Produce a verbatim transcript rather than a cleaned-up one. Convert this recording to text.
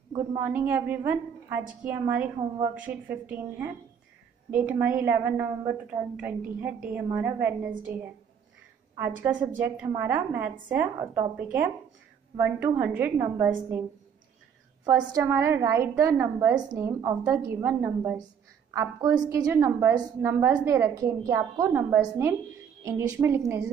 Good morning everyone. आज की हमारी homework sheet fifteen है। डेट हमारी eleven November two thousand twenty है। डे हमारा वेडनेसडे है। आज का सब्जेक्ट हमारा मैथ्स है और टॉपिक है one to hundred numbers name. First हमारा write the numbers name of the given numbers. आपको इसके जो नंबर्स नंबर्स दे रखे हैं इनके आपको numbers name English में लिखने।